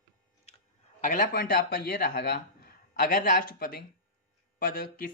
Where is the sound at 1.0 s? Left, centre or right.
Left.